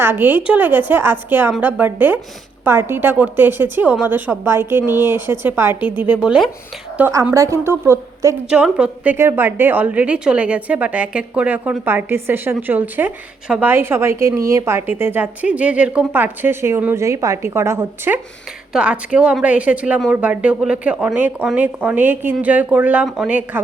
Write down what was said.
আগেই চলে গেছে। আজকে আমরা বার্থডে পার্টিটা করতে এসেছি, ও আমাদের সবাইকে নিয়ে এসেছে পার্টি দিবে বলে। তো আমরা কিন্তু প্রত্যেকজন প্রত্যেকের বার্থডে অলরেডি চলে গেছে, বাট এক এক করে এখন পার্টি সেশন চলছে। সবাই সবাইকে নিয়ে পার্টিতে যাচ্ছি, যে যেরকম পারছে সেই অনুযায়ী পার্টি করা হচ্ছে। তো আজকেও আমরা এসেছিলাম ওর বার্থডে উপলক্ষে, অনেক অনেক অনেক এনজয় করলাম, অনেক খাবার।